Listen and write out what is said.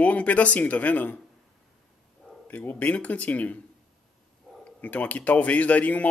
Num pedacinho, tá vendo? Pegou bem no cantinho. Então aqui talvez daria uma